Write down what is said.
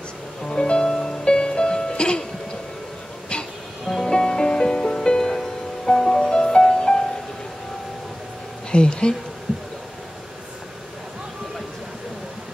嘿嘿。